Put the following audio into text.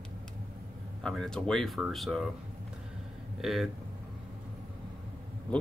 I mean, it's a wafer, so it looks